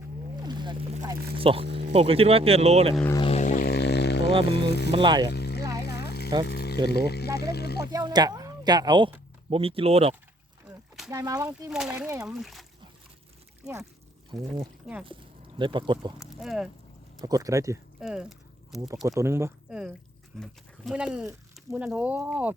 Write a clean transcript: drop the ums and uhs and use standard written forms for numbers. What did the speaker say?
สองผมก็คิดว่าเกินโลแหละ เพราะว่ามันหลายอ่ะ หลายนะ ครับ เกินโล ยายก็ได้ยืมพอเจ้านะ กะเอาบ่มีกิโลดอก ยายมาวังที่โมงแรงเนี่ย เนี่ย โอ้ เนี่ย ได้ปลากดป่ะ เออ ปลากดก็ได้ที เออ โอ้ปลากดตัวนึงป่ะ เออ อืม มื้อนั้นโห